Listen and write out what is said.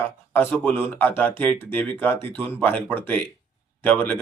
असं बोलून आता थेट देविका तिथून बाहेर पडते. त्यावर लगेच.